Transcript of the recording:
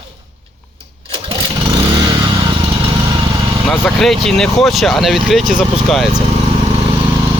На закритій не хоче, а на відкритій запускається.